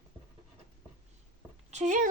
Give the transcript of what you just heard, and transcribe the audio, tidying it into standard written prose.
Çocuğun.